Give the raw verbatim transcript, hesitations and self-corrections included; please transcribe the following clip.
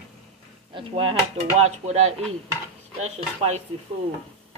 That's why I have to watch what I eat, especially spicy food.